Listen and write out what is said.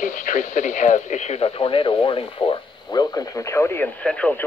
Peachtree City has issued a tornado warning for Wilkinson County in central Georgia.